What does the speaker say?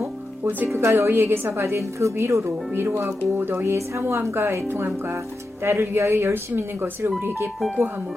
오직 그가 너희에게서 받은 그 위로로 위로하고 너희의 사모함과 애통함과 나를 위하여 열심 있는 것을 우리에게 보고함으로.